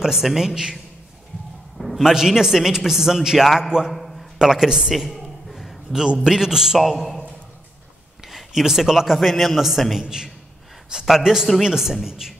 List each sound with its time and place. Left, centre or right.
0.0 s a man's voice: centre
2.0 s a man's voice: centre
3.9 s a sound: centre
4.4 s a man's voice: centre
4.9 s a sound: centre
6.2 s a man's voice: centre
6.8 s a man's voice: centre
8.3 s a man's voice: centre
9.9 s a man's voice: centre